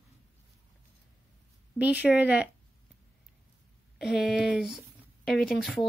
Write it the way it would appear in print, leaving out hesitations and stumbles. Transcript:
Be sure that his everything's folded.